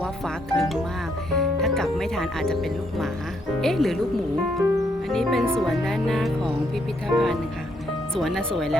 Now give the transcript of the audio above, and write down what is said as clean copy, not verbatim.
ว่าฟ้าครึ้มมาก ถ้ากลับไม่ทันอาจจะเป็นลูกหมา เอ๊ะ หรือลูกหมู อันนี้เป็นสวนด้านหน้าของพิพิธภัณฑ์ค่ะ สวนน่ะสวยแล้ว